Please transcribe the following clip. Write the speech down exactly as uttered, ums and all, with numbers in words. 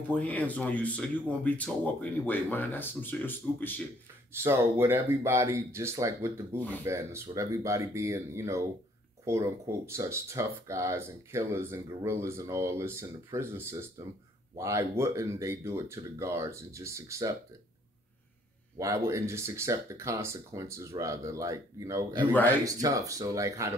Put hands on you, so you gonna be toe up anyway, man. That's some serious stupid shit. So with everybody, just like with the Booty Bandits, with everybody being, you know, quote unquote, such tough guys and killers and gorillas and all this in the prison system, why wouldn't they do it to the guards and just accept it? Why wouldn't just accept the consequences rather? Like, you know, everybody's right. tough. So like how the